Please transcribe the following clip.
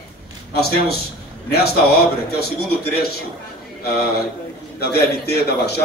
Nós temos nesta obra, que é o segundo trecho da VLT da Baixada,